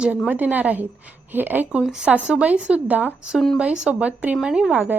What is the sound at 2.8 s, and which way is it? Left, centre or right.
Speech, right.